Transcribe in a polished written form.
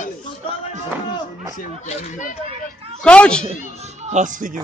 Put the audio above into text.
Coach!